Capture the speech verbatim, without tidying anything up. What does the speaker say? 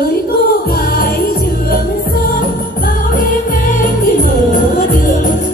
Cô gái Trường Sơn, bao đêm em đi mở đường.